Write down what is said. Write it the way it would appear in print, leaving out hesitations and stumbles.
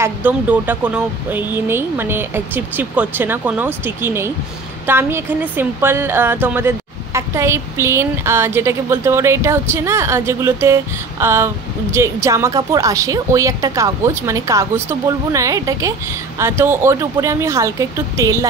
একদম ডোটা কোনো ইয়ে নেই, মানে চিপচিপ করছে না, কোনো স্টিকি নেই। তা আমি এখানে সিম্পল তোমাদের একটা এই প্লেন যেটাকে বলতে পারো, এটা হচ্ছে না যেগুলোতে যে জামা কাপড় আসে ওই একটা কাগজ, মানে কাগজ তো বলবো না এটাকে, তো ওর উপরে আমি হালকা একটু তেল।